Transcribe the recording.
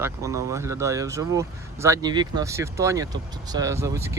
Так воно виглядає вживу. Задні вікна всі в тоні, тобто це заводські.